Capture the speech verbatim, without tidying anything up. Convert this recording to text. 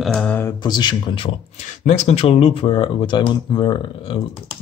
Uh, position control. Next control loop where what I want where uh,